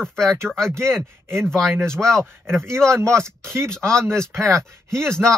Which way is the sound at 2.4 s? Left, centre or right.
Right.